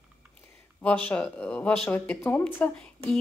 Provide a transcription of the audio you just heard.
вашего питомца. И